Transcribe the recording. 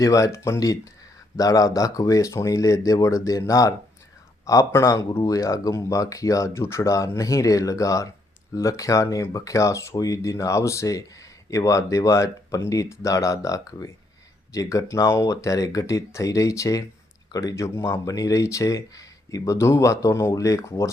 દેવાયત પંડિત દાડા દાખવે, સુણી લે દેવળ દેનાર. આપણા ગુરુએ આગમ ભાખિયા, જૂઠડા નહીં રે લગાર. લખ્યા ને ભખ્યા સોઈ દિન આવશે, એવા દેવાયત પંડિત દાડા દાખવે. જે ઘટનાઓ અત્યારે ઘટિત થઈ રહી છે, કળિયુગમાં બની રહી છે, એ બધું વાતોનો ઉલ્લેખ.